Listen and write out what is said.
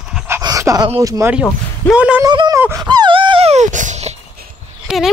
Vamos, Mario. No, no, no, no, no.